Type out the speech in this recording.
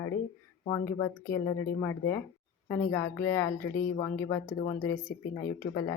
ಮಾಡಿ ವಾಂಗಿಬಾತ್ಗೆ ಎಲ್ಲ ರೆಡಿ ಮಾಡಿದೆ. ನಾನೀಗಾಗಲೇ ಆಲ್ರೆಡಿ ವಾಂಗಿಬಾತದ್ದು ಒಂದು ರೆಸಿಪಿನ ಯೂಟ್ಯೂಬಲ್ಲಿ.